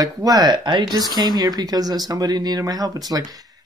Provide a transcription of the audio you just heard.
Like, what? I just came here because somebody needed my help. It's like,